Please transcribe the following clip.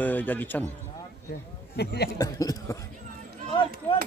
Jackie Chan.